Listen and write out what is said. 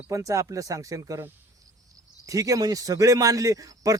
सरपंच आपलं सँक्शन करण. ठीक आहे, म्हणजे सगळे मानले. पर.